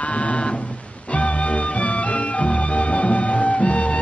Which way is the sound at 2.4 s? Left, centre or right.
Left.